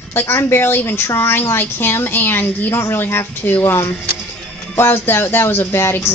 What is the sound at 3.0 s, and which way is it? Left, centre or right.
Speech, left.